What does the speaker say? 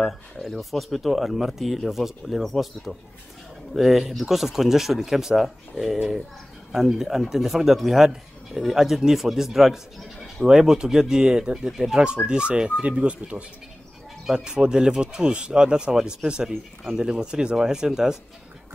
Level 4 hospital and Marti Level 4 hospital. Because of congestion in KEMSA and the fact that we had the urgent need for these drugs, we were able to get the drugs for these three big hospitals. But for the level 2s, that's our dispensary, and the level 3s, our health centers,